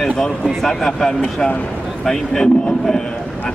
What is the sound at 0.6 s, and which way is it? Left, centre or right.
Speech, centre.